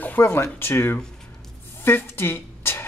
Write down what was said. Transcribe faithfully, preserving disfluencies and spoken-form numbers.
Equivalent to fifty.